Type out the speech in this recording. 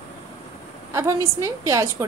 अब हम इसमें प्याज को